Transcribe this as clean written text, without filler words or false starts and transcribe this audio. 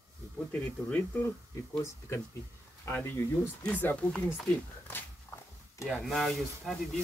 You put a little little because it can be, and you use this a cooking stick. Yeah, now you start this.